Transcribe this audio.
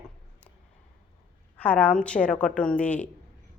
హరామ్ chair ఒకటి ఉంది.